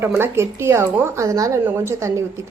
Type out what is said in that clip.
போட்டோம்னா கெட்டியாகும். அதனால் இன்னும் கொஞ்சம் தண்ணி ஊற்றிக்கலாம்.